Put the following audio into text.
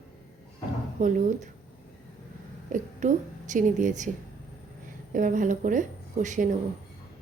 হলুদ, একটু চিনি দিয়েছি। এবার ভালো করে কষিয়ে নেব।